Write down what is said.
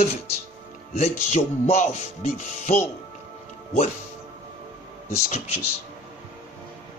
It. Let your mouth be full with the scriptures.